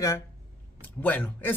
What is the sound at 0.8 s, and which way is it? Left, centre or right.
Speech, left.